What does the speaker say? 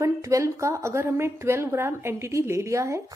12 का अगर हमने 12 ग्राम एनटीटी ले लिया है।